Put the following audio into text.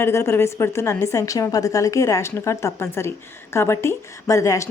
నాయుడు గారు ప్రవేశపెడుతున్న అన్ని సంక్షేమ పథకాలకి రేషన్ కార్డు తప్పనిసరి. కాబట్టి మరి రేషన్